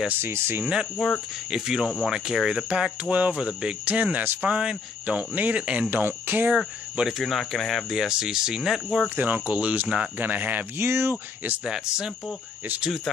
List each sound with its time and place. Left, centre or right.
0.2 s speech: right
1.0 s speech: centre
2.7 s speech: right
7.1 s speech: centre
7.9 s speech: centre
9.1 s speech: right
10.8 s speech: right
11.6 s speech: centre